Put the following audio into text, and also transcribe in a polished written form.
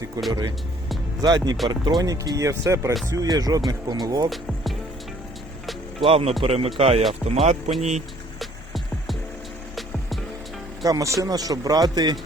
Кольори. Задні парктроніки є, все працює, жодних помилок. Плавно перемикає автомат по ній. Така машина, щоб брати.